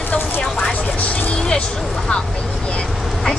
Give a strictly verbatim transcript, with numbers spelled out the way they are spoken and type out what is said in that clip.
冬天滑雪，十一月十五号，每一年。